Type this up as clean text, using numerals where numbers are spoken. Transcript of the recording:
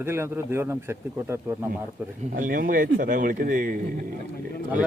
ಅಂದ್ರು ದೇವ್ರು ನಮ್ಗೆ ಶಕ್ತಿ ಕೊಟ್ಟಾರ ತೋರ್, ನಾ ಮಾಡ್ತೀವಿ. ಅಲ್ಲಿ ನಿಮ್ಗೆ ಐತೆ ಸರ್, ಉಳ್ಕಿದ. ಅಲ್ಲ.